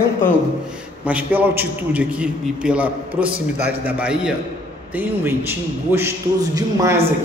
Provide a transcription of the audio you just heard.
Ventando, mas pela altitude aqui e pela proximidade da baía, tem um ventinho gostoso demais aqui.